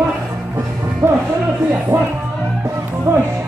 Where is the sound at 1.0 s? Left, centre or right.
Right.